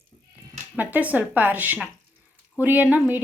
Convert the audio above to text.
ಮತ್ತು ಸ್ವಲ್ಪ ಅರಿಶಿನ. ಉರಿಯನ್ನು.